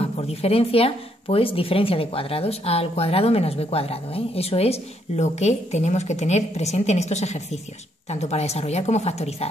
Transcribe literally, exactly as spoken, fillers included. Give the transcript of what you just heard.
Por diferencia, pues diferencia de cuadrados, A al cuadrado menos B cuadrado, ¿eh? Eso es lo que tenemos que tener presente en estos ejercicios, tanto para desarrollar como factorizar.